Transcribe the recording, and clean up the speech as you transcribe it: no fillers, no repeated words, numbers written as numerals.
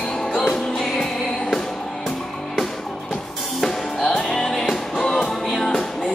Rêver faut bien.